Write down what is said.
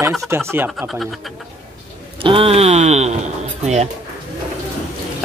Ini sudah siap apanya? Ah, ya.